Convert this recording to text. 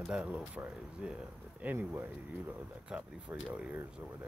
That little phrase, yeah. Anyway, you know, that comedy for your ears or whatever.